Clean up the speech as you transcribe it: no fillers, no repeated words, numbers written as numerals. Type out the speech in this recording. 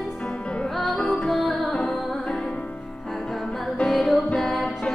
They're all gone. I got my little black dress.